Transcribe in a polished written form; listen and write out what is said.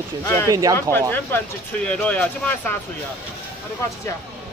现在变两口啊。原本一喙的落啊，这摆三喙啊。啊，你看这只。